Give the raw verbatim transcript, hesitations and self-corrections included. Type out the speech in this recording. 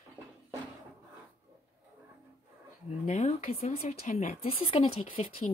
No, 'cause those are ten minutes. This is gonna take fifteen.